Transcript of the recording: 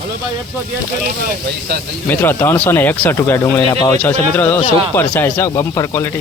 મિત્રો, 361 રૂપિયા ડુંગળીના ભાવ છે મિત્રો. સુપર સાઇઝ છે, બમ્પર ક્વોલિટી.